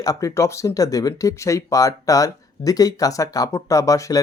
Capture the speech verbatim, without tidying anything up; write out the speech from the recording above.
আপনি টপসিনটা দেবেন ঠিক সেই পার্টটার দিকেই কাঁচা কাপড়টা বা সেলাই।